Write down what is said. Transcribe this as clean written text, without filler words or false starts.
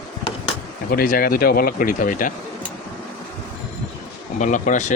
এখন এই জায়গা দুটো ওভারলক করে নিতে হবে। এটা ওভারলক করা শেষ।